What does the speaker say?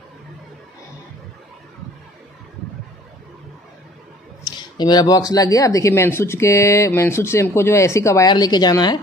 ये मेरा बॉक्स लग गया। अब देखिए मेन स्विच से हमको जो एसी का वायर लेके जाना है।